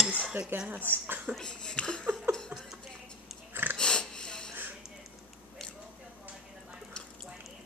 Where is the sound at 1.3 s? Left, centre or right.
Centre.